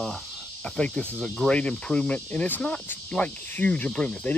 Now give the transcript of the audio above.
I think this is a great improvement, and it's not like huge improvements. They